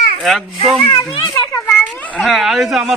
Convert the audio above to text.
একদম। হ্যাঁ, আর এই যে আমার।